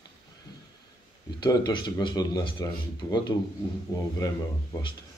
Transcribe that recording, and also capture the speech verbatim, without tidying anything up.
I to je to što Gospod od nas traži, pogotovo u, u ovo vreme ovog posta.